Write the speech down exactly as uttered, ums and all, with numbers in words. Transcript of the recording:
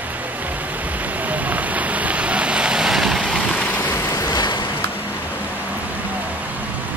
(no speech)